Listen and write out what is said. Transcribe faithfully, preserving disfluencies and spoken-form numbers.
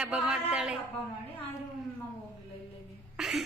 ಹಬ್ಬ ಮಾಡ್ತಾಳೆ. ಹಬ್ಬ ಮಾಡಿ ಆದ್ರೂ ನಾವು ಹೋಗಿಲ್ಲ ಇಲ್ಲೇ.